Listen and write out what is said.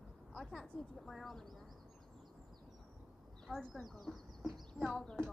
I can't seem to get my arm in there. I'll just go and go. No, I'll go and go.